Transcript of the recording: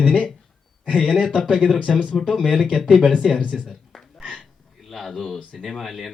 ಇದ್ದೀನಿ. ಏನೇ ತಪ್ಪಾಗಿದ್ರು ಕ್ಷಮಿಸ್ಬಿಟ್ಟು ಮೇಲಕ್ಕೆ ಎತ್ತಿ ಬೆಳೆಸಿ ಹರಿಸಿ ಸರ್. ಇಲ್ಲ, ಅದು ಸಿನಿಮಾ ಅಲ್ಲಿ.